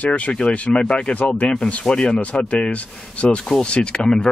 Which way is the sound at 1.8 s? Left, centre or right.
Centre.